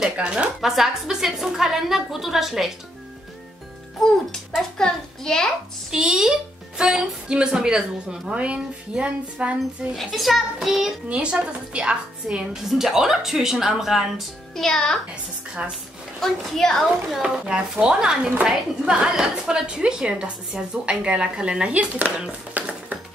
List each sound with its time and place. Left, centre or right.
0.2 s a woman's voice: right
0.6 s a woman's voice: centre
4.7 s a child's voice: centre
5.9 s a woman's voice: centre
9.9 s a child's voice: centre
11.1 s a woman's voice: right
12.6 s a woman's voice: centre
14.5 s a child's voice: centre
16.2 s a child's voice: centre
17.2 s a woman's voice: centre
21.7 s speech: right
22.5 s music: right